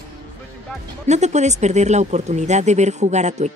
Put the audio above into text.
No te puedes perder la oportunidad de ver jugar a tu equipo.